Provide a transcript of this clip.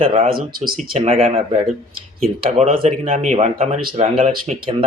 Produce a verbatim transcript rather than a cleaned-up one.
రాజును చూసి చిన్నగా నవ్వాడు. ఇంత గొడవ జరిగినా మీ వంట మనిషి రంగలక్ష్మి కింద.